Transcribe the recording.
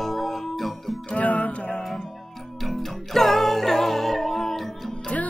Dum dum. Dum dum.